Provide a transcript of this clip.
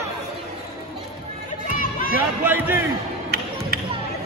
Y'all play D.